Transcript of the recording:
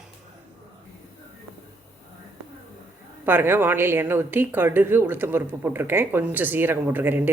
பாருங்கள், வானிலையில் எண்ணெய் ஊற்றி கடுகு, உளுத்தம் பருப்பு போட்டிருக்கேன். கொஞ்சம் சீரகம் போட்டிருக்கேன். ரெண்டு.